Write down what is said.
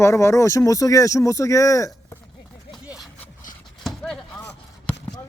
바로 바로 슛 못 쏘게, 슛 못 쏘게.